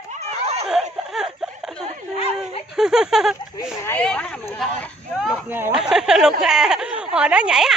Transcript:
Lục nghề. Lục nghề. Hồi đó nhảy.